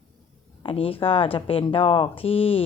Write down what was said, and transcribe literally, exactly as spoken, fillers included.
อันนี้ก็จะเป็นดอกที่